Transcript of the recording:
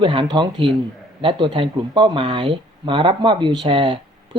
บริหารท้องถิ่น และตัวแทนกลุ่มเป้าหมาย มารับมอบวีลแชร์